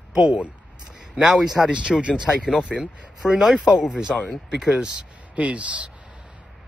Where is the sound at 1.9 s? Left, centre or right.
Centre.